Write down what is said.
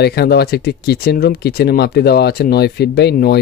আর এখানে দেওয়া আছে একটি কিচেন রুম। কিচেনের মাপটি দেওয়া আছে 9 ফিট বাই 9।